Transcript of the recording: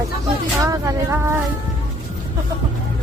Ah, bye.